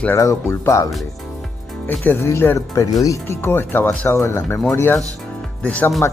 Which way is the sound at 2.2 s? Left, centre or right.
Left.